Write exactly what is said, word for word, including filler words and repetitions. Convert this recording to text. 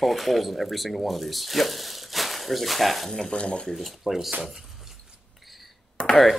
Poke holes in every single one of these. Yep. There's a cat. I'm gonna bring him up here just to play with stuff. All right.